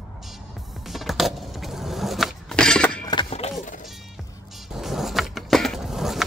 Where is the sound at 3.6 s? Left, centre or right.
Left.